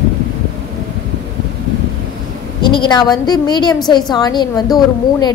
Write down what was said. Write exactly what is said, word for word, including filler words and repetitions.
இன்றைக்கி நான் வந்து medium size onion வந்து ஒரு மூணு.